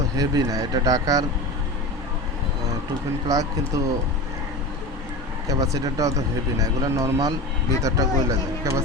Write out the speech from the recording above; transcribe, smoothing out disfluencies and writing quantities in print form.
Heavy না, এটা ঢাকার 2 পিন প্লাগ, কিন্তু ক্যাপাসিটারটা অত হেভি না, এগুলো নর্মাল, ভিতরটা গইলা যায়।